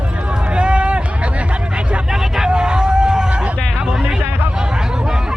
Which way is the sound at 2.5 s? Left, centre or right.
Right.